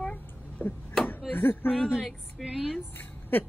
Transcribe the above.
But this is part of the experience.